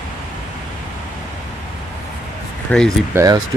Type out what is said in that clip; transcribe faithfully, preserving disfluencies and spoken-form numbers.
Crazy bastard.